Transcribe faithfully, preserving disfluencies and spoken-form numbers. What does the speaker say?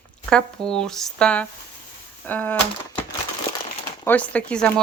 Капуста. Е, ось такі заморожені.